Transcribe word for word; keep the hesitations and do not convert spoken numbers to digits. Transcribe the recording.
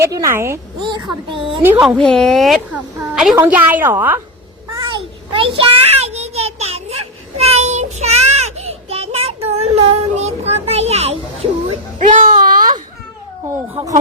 ชรอยู่ไหน นี่ของเบส นี่ของเพชร ของพ่อ อันนี้ของยายเหรอ ไม่ไม่ใช่นี่จะแต่นะไม่ใช่แต่น่าดูโมนี้เขาไปใหญ่ชุด เหรอโอ้ของของ